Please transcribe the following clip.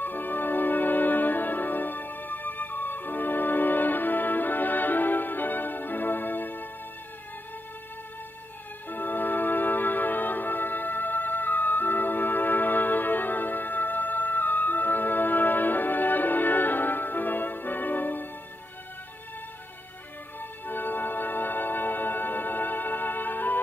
(no speech)